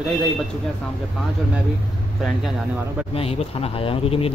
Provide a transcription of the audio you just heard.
इधर ही बज चुके हैं शाम के 5 और मैं भी फ्रेंड के यहाँ जाने वाला हूँ, बट मैं यहीं पर खाना खा रहा हूँ क्योंकि मुझे।